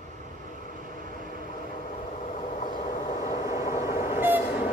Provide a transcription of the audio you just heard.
(no speech)